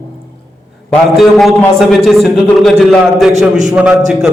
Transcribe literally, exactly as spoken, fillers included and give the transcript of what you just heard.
भारतीय बौद्ध महासभेचे सिंधुदुर्ग जिल्हा अध्यक्ष विश्वनाथजी.